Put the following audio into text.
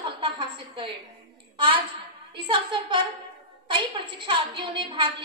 सफलता हासिल करें। आज इस अवसर पर कई प्रशिक्षार्थियों ने भाग लिया।